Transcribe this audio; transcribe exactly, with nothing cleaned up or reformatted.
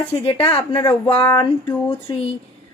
আছে যেটা আপনারা one two three.